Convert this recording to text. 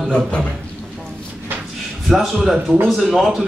Oder Bon. Flasche oder Dose, Nord- oder